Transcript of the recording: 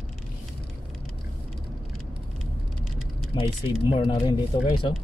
May Save More na rin dito guys, oh.